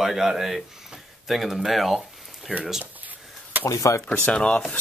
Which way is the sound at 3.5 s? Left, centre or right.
Right.